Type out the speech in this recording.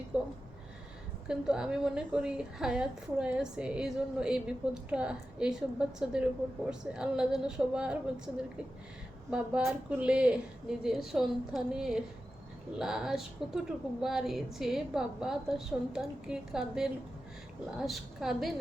কম। কিন্তু আমি মনে করি হায়াত ফুরায় আছে, এই জন্য এই বিপদটা এইসব বাচ্চাদের উপর পড়ছে। আল্লাহ যেন সবার বাচ্চাদেরকে বাবার কুলে নিজের সন্তানের লাশ কতটুকু বাড়ি, যে বাবা তার সন্তানকে কাঁধে লাশ কাঁধে।